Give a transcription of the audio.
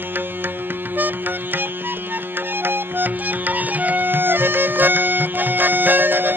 (no speech)